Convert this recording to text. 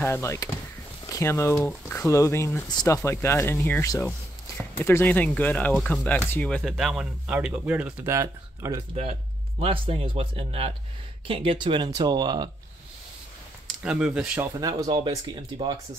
Had like camo clothing, stuff like that in here. So if there's anything good, I will come back to you with it. That one, we already looked at that. I already looked at that. Last thing is what's in that. Can't get to it until I move this shelf, and that was all basically empty boxes.